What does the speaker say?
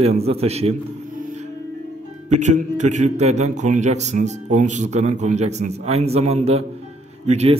Yanınızda taşıyın. Bütün kötülüklerden korunacaksınız, olumsuzluklardan korunacaksınız. Aynı zamanda ücret